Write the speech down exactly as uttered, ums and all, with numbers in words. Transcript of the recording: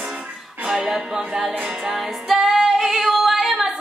All up on Valentine's Day. Why am I so